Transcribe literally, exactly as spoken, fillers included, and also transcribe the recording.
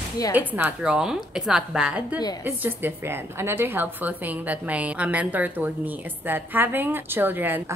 Yeah. It's not wrong. It's not bad. Yes. It's just different. Another helpful thing that my uh, mentor told me is that having children.